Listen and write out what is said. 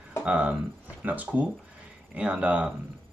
And that was cool. And